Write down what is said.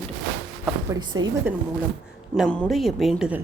அப்படி செய்வதன் மூலம் நம்முடைய வேண்டுதல்.